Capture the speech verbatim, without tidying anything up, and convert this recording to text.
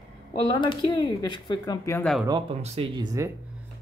Holanda que acho que foi campeã da Europa, não sei dizer.